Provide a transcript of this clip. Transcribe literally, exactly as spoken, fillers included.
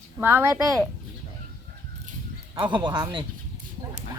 มาแม่เต้ เอาของบอกห้ามนี่